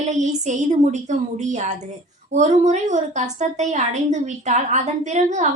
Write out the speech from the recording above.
வேலையை செய்து முடிக்க முடியாது. ஒரு முறை ஒரு கஷ்டத்தை அடைந்து விட்டால் அதன் பிறகு.